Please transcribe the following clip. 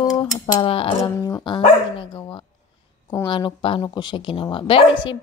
Para alam nyo ang ginagawa. Kung ano, paano ko siya ginawa. Very simple.